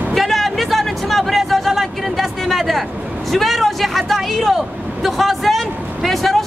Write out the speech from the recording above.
Gelo em nizanin çima Birêz Ocalan kirin destê me de. Ji wê rojê heta îro dixwazin pêşeroja.